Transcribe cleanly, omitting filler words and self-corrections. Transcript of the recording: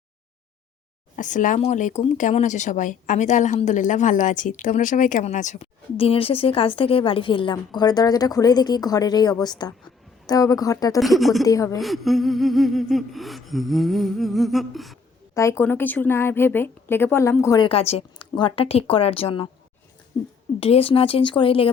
আসসালামু আলাইকুম, কেমন আছো সবাই? আমি তো আলহামদুলিল্লাহ ভালো আছি, তোমরা সবাই কেমন আছো? দিনের শেষে কাজ থেকে বাড়ি ফিরলাম। ঘরের দরজাটা খুলেই দেখি ঘরের এই অবস্থা। তবে ঘরটা তো ঠিক করতেই হবে, তাই কোনো কিছু না ভেবে লেগে পড়লাম ঘরের কাজে, ঘরটা ঠিক করার জন্য। ড্রেস না চেঞ্জ করেই লেগে।